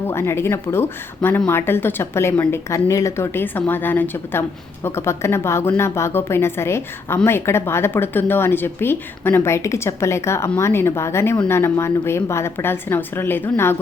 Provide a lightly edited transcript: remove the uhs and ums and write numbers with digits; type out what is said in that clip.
అని అడిగినప్పుడు మనం మాటలతో చెప్పలేమండి, కన్నీళ్లతోటి సమాధానం చెబుతాం. ఒక పక్కన బాగున్నా బాగోపోయినా సరే అమ్మ ఎక్కడ బాధపడుతుందో అని చెప్పి మనం బయటికి చెప్పలేక, అమ్మా నేను బాగానే ఉన్నానమ్మా, నువ్వేం బాధపడాల్సిన అవసరం లేదు, నా